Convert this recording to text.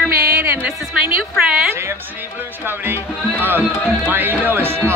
Mermaid, and this is my new friend. JMC Blues Company. My email is.